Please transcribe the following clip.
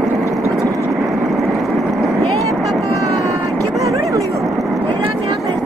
ए पापा, के भयो रोडे भनेको? ए राम यहाँ।